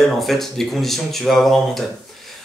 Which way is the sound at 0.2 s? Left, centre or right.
Centre.